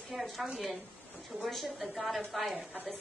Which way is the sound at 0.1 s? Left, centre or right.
Centre.